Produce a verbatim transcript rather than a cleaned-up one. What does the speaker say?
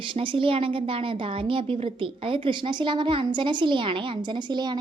കൃഷ്ണശിലയാണെങ്കിൽ എന്താണ്? ധാന്യ അഭിവൃദ്ധി. അതായത് കൃഷ്ണശില എന്ന് പറഞ്ഞാൽ അഞ്ജനശിലയാണ്. അഞ്ജനശിലയാണെങ്കിൽ.